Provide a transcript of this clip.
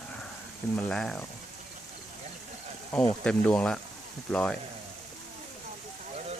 ขึ้นมาแล้ว โอ้ เต็มดวงละเรียบร้อย